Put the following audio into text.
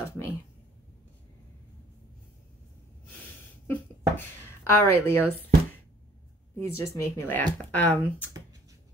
Me. All right, Leos. These just make me laugh.